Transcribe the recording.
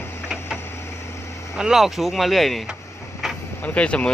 มันลอกสูงมาเรื่อยนี่ มันเคยเสมอ